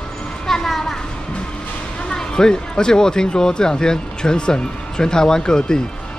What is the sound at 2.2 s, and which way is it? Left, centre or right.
Speech, centre.